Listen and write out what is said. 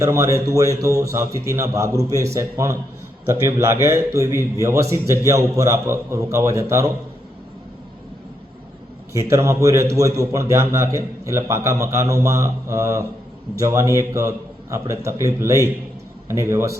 ખેતરમાં રહેતું હોય તો સાવચેતીના ભાગરૂપે સહેજ પણ તકલીફ લાગે તો એવી વ્યવસ્થિત જગ્યા ઉપર આપ રોકાવા જતા રહો. ખેતરમાં કોઈ રહેતું હોય તો પણ ધ્યાન રાખે, એટલે પાકા મકાનોમાં જવાની એક આપણે તકલીફ લઈ અને વ્યવસ્થા.